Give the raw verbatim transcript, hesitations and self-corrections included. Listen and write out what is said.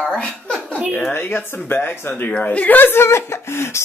Yeah, you got some bags under your eyes. You guys have.